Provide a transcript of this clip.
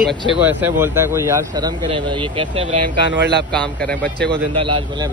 बच्चे को ऐसे बोलता है कोई यार, शर्म करें। ये कैसे इब्राहिम खान वर्ल्ड आप काम कर रहे हैं, बच्चे को जिंदा लाश बोले।